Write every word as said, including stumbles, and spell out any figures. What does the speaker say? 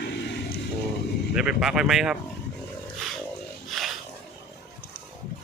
อืมเดี๋ยวไปปักไว้ไหมครับ